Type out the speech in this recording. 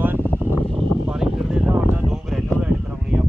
پر ایکڑ دے حساب نال دو گرینیول ایڈ کراؤنی آ۔